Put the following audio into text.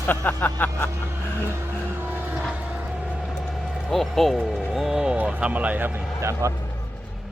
โอ้โหทำอะไรครับนี่จานออส